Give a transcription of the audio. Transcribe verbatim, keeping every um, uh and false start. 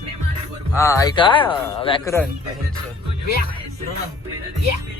हा, ऐका, व्याकरण.